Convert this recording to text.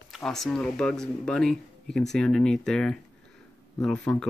Awesome little Bugs Bunny. You can see underneath there. Little Funko.